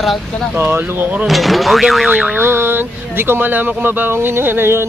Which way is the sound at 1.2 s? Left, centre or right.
Centre.